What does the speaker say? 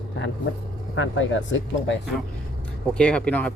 ผ่านมันผ่านไปก็ซึกลงไป โอเคครับพี่น้องครับ